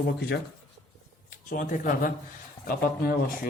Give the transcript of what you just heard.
Bakacak. Sonra tekrardan kapatmaya başlıyor.